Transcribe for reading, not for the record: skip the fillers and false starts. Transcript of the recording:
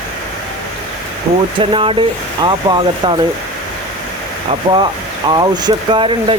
കൂറ്റനാട് ആ ഭാഗത്താണ്. അപ്പോൾ ആവശ്യക്കാരുണ്ടെങ്കിൽ.